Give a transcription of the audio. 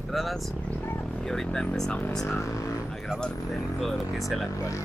Entradas y ahorita empezamos a grabar dentro de lo que es el acuario.